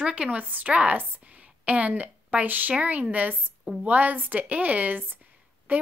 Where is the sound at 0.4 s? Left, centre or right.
Right.